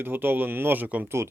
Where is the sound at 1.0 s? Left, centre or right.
Right.